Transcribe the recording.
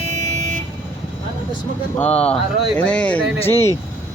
Ini, G.